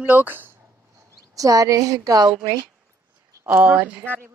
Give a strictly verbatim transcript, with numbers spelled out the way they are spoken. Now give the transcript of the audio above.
हम लोग जा रहे हैं गांव में और।